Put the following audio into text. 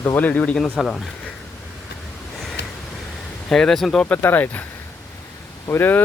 ഇതുപോലെ ഇടി പിടിക്കുന്ന സ്ഥലമാണ്. ഏകദേശം ടോപ്പ് എത്താറായിട്ട് ഒരു